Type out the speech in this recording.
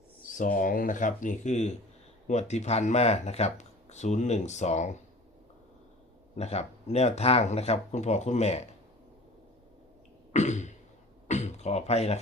2นะครับ นี่คืองวดที่ผ่านมานะครับ 012 นะครับ แนวทางนะครับ คุณพ่อคุณแม่ ขออภัยนะ